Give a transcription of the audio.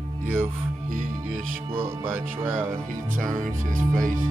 If he is struck by trial, he turns his face.